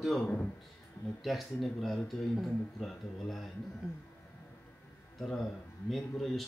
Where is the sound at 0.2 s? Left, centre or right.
Left.